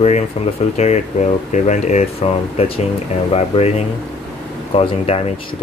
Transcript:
Aquarium from the filter. It will prevent it from touching and vibrating, causing damage to the